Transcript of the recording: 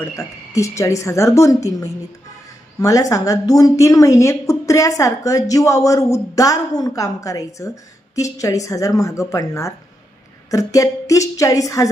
पडतात 30-40 हजार 2-3 महिन्यात. मला सांगा, 2-3 महिने कुत्र्यासारखं जीवावर उद्धार होऊन काम करायचं, 30-40 हजार महागं पडणार. तर त्या 30-40 हजार.